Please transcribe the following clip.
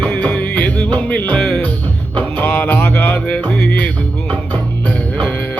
எதுவும் இல்லை, உம்மால் ஆகாதது எதுவும் இல்லை.